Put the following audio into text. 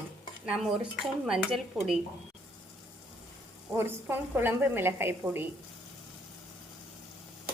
நாம் 1 ஸ்பூன் மஞ்சள் பொடி, 1 ஸ்பூன் குழம்பு மிளகாய் பொடி.